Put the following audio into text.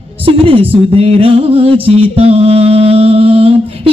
സുരസുതരാജിത.